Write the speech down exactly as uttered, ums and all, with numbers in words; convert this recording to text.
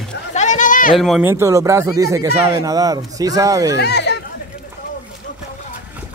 ¿Sabe nadar? El movimiento de los brazos dice que sabe nadar. Sí sabe.